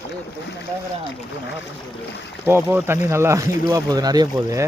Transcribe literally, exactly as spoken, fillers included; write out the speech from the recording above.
போக போக தண்ணி நல்லா இதுவாக போகுது, நிறைய போகுது.